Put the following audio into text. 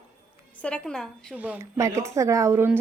सरक ना शुभम. बाकीचं सगळं आवरून.